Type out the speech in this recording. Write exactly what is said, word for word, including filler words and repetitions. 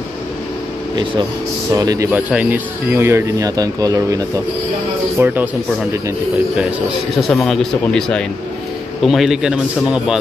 Okay, so solid, diba? Chinese New Year din yata ang colorway na to. four thousand four hundred ninety-five pesos. Isa sa mga gusto kong design. Kung mahilig ka naman sa mga